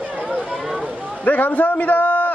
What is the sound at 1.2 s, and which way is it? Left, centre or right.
A man's voice, left.